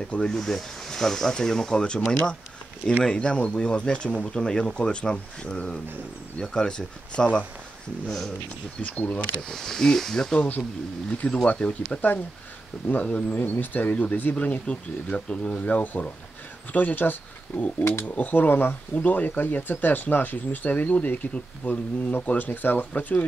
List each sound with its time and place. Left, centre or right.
0.2 s speech: centre
8.8 s speech: left
9.5 s speech: centre
10.3 s speech: left
14.7 s speech: left
19.0 s speech: left